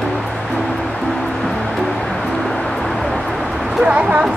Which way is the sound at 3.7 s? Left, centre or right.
Centre.